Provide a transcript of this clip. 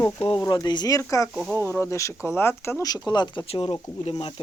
Кого вродить зірка, кого вродить шоколадка. Ну, шоколадка цього року буде мати.